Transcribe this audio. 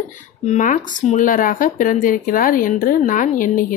Max முல்லராக பிறந்திருக்கிறார் என்று நான் எண்ணுகிறேன்.